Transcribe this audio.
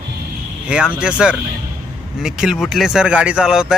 हे आमचे sir Nikhil बुटले sir गाडी चालवत.